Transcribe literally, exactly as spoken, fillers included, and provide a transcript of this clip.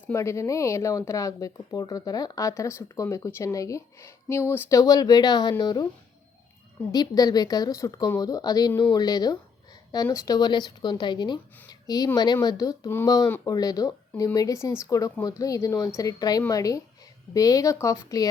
ಮಾಡಿದ್ರೆ ಎಲ್ಲ ಒಂಥರ ಆಗಬೇಕು, ಪೌಡ್ರ್ ಥರ. ಆ ಥರ ಸುಟ್ಕೊಬೇಕು ಚೆನ್ನಾಗಿ. ನೀವು ಸ್ಟೌವಲ್ಲಿ ಬೇಡ ಅನ್ನೋರು ದೀಪದಲ್ಲಿ ಬೇಕಾದರೂ ಸುಟ್ಕೊಬೋದು, ಅದು ಇನ್ನೂ ಒಳ್ಳೆಯದು. ನಾನು ಸ್ಟೌವಲ್ಲೇ ಸುಟ್ಕೊತಾ ಇದ್ದೀನಿ. ಈ ಮನೆ ಮದ್ದು ತುಂಬ ಒಳ್ಳೆಯದು. ನೀವು ಮೆಡಿಸಿನ್ಸ್ ಕೊಡೋಕ್ಕೆ ಮೊದಲು ಇದನ್ನು ಒಂದ್ಸರಿ ಟ್ರೈ ಮಾಡಿ, ಬೇಗ ಕಾಫ್ ಕ್ಲಿಯರ್.